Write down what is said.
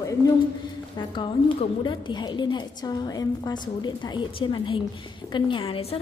Em Nhung và có nhu cầu mua đất thì hãy liên hệ cho em qua số điện thoại hiện trên màn hình. Căn nhà này rất